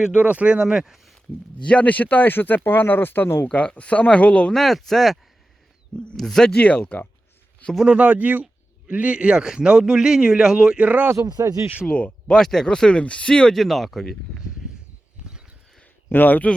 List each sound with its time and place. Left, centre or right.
0.0 s speech: centre
1.6 s speech: centre
3.5 s speech: centre
4.5 s speech: centre; by 7.1 s left
7.9 s speech: centre
11.2 s speech: right
11.9 s speech: centre
13.6 s speech: centre
15.2 s a sound: centre
16.0 s speech: left